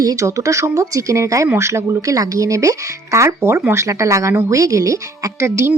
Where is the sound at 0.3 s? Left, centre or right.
Right.